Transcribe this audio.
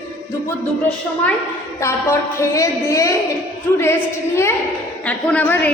দুপুর 2টোর সময়, তারপর খেয়ে দিয়ে একটু রেস্ট নিয়ে এখন আবার।